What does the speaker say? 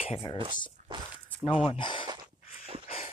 cares. No one.